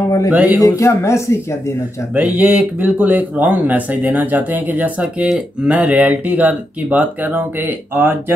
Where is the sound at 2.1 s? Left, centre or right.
Centre.